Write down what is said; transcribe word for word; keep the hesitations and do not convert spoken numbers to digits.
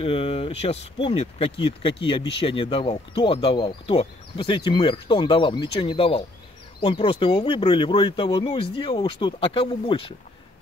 Сейчас вспомнит, какие, какие обещания давал, кто отдавал, кто. Посмотрите, мэр, что он давал, ничего не давал. Он просто его выбрали, вроде того, ну, сделал что-то. А кого больше?